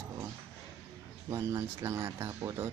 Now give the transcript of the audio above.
So, 1 month lang yata po to.